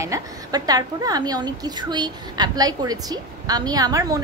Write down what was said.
না, বাট তারপরে আমি অনেক কিছুই অ্যাপ্লাই করেছি। আমি আমার মনে